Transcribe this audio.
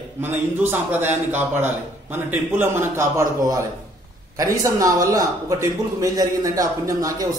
మన హిందూ సాంప్రదాయాన్ని కాపాడాలి, మన టెంపుల్ మనం కాపాడుకోవాలి. కనీసం నా వల్ల ఒక టెంపుల్కు మేలు జరిగిందంటే ఆ పుణ్యం నాకే వస్తుంది.